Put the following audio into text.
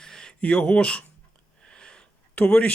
Його ж товариші.